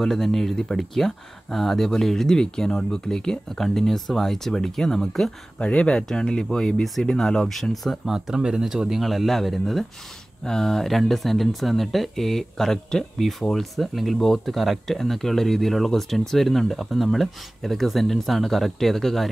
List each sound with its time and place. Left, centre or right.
0.0 s speech: centre
5.6 s speech: left; by 8.1 s centre
8.1 s speech: centre
10.4 s speech: centre